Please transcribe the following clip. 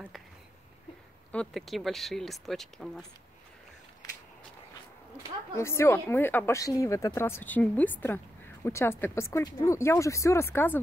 Так. Вот такие большие листочки у нас. Ну все, мы обошли в этот раз очень быстро участок, поскольку, ну, я уже все рассказывала.